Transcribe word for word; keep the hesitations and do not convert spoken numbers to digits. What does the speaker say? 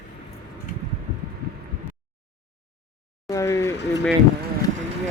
Cái.